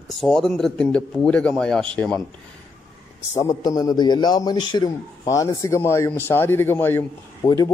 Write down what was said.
സ്വാതന്ത്ര്യത്തിന്റെ പൂരകമായ ആശയമാണ്. സമത്വം എന്നത് എല്ലാ മനുഷ്യരും മാനസികമായും ശാരീരികമായും ഒരുപോലെ.